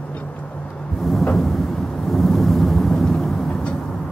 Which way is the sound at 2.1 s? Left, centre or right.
Centre.